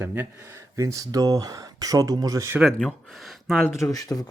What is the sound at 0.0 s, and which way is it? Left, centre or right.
Speech, right.